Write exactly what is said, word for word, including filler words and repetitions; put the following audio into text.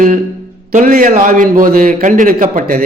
தொல்லியல் ஆய்வின் போது கண்டெடுக்கப்பட்டது.